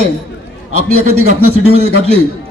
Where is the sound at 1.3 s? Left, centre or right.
Right.